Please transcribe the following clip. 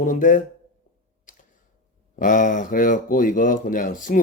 아, 그래갖고 이거 그냥 승부.